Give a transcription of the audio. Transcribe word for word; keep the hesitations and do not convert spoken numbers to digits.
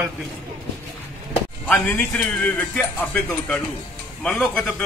తెలుసుకో. ఆ నిర్ణయించిన వ్యక్తి అభ్యర్థి అవుతాడు. మనలో కొంత.